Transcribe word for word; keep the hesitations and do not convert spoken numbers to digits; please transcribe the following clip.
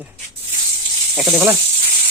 একটা দেখো না।